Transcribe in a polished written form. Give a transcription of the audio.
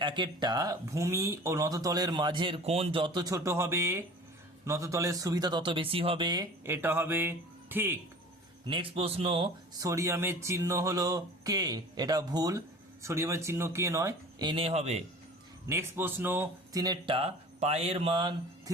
একেরটা, ভূমি ও নততলের মাঝের কোণ যত ছোট হবে নততলের সুবিধা তত বেশি হবে, এটা হবে ঠিক। নেক্সট প্রশ্ন, সোডিয়ামের চিহ্ন হলো কে? এটা ভুল, সোডিয়ামের চিহ্ন কে নয়, এনএ হবে। নেক্সট প্রশ্ন তিনেরটা, পায়ের মান।